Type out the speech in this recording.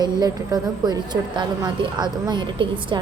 ഓയിലിട്ടിട്ടൊന്ന് പൊരിച്ചെടുത്താലും മതി, അതും ഭയങ്കര ടേസ്റ്റാണ്.